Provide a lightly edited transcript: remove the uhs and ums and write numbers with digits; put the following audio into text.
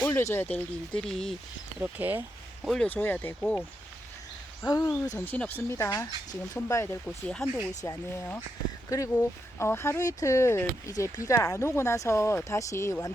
올려줘야 될 일들이 이렇게 올려줘야 되고, 아우 정신없습니다. 지금 손봐야 될 곳이 한두 곳이 아니에요. 그리고 하루 이틀 이제 비가 안 오고 나서 다시.